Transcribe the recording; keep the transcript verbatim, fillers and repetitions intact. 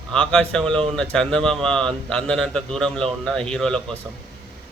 ఆకాశంలో ఉన్న చందమామ అందనంత దూరంలో ఉన్న హీరోల కోసం.